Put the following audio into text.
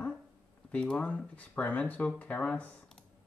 V1, Experimental, Keras.